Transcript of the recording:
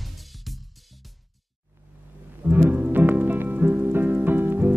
(no speech)